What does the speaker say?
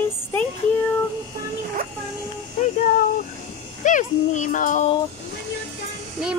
Thank you. There you go. There's Nemo. Nemo.